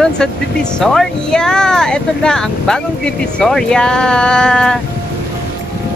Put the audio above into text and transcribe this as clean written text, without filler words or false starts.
Sa Divisoria! Ito na ang bagong Divisoria!